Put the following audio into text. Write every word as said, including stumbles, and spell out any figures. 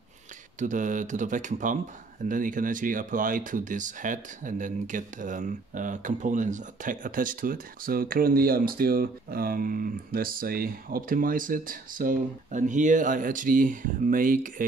to the to the vacuum pump, and then you can actually apply to this head and then get um, uh, components atta- attached to it. So currently I'm still, um, let's say, optimize it. So, and here I actually make